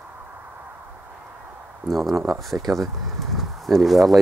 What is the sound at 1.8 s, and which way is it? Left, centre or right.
Speech, centre.